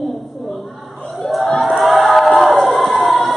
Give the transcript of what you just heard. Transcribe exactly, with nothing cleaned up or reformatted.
Three.